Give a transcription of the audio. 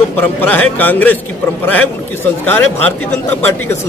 परंपरा है, कांग्रेस की परंपरा है, उनकी संस्कार है, भारतीय जनता पार्टी के।